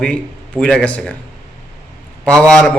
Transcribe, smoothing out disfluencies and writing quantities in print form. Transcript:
পুইরা গেছে গা। পাওয়ার।